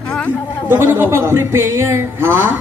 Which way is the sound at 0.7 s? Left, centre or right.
Right.